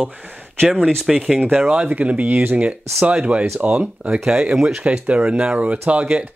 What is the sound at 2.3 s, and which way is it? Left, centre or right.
Speech, right.